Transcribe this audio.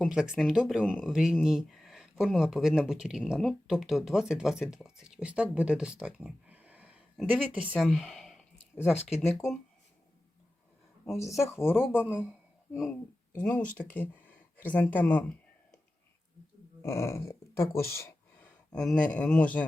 Комплексним добривом в рівній формула повинна бути рівна. Ну, тобто 20, 20, 20. Ось так буде достатньо. Дивитися за шкідником, ось, за хворобами. Ну, знову ж таки, хризантема також не може.